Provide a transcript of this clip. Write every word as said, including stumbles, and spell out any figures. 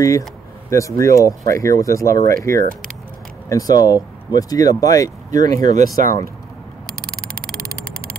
This reel right here with this lever right here. And so if you get a bite, you're gonna hear this sound.